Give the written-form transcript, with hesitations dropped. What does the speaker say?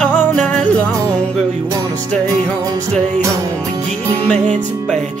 All night long, girl, you wanna stay home, stay home. And get mad so bad.